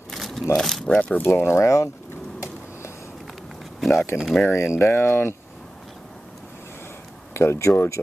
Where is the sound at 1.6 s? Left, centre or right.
Left.